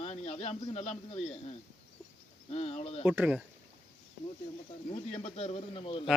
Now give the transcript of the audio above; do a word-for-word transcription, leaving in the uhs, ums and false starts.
ஆ, நீங்கள் அதே அமுத்துங்க, நல்லா அமுத்துங்க அதையே. ஆ ஆ அவ்வளோதான். விட்ருங்க. நூற்றி எண்பத்தாறு வருது நம்ம முதல்ல.